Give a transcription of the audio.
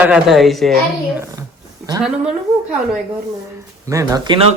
ખાધા હશે. છાનું મનું શું ખાવાનું હોય ઘરનું હોય? ને નક્કી ન.